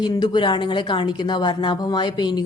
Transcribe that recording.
ഹിന്ദു പുരാണങ്ങളെ കാണിക്കുന്ന വർണ്ണാഭമായ പെയിന്റിംഗ്.